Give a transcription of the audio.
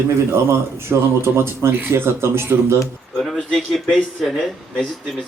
Bin ama şu an otomatikman ikiye katlamış durumda. Önümüzdeki 5 sene Mezitli'miz.